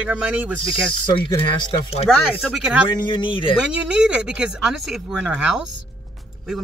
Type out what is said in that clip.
Our money was because so you can have stuff like this. So we can have when you need it. When you need it, because honestly, if we're in our house, we wouldn't.